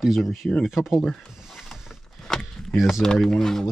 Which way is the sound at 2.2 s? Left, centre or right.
Centre.